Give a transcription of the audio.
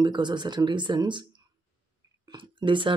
Because of certain reasons. These are